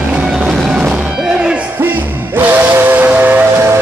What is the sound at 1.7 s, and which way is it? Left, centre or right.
Music, right.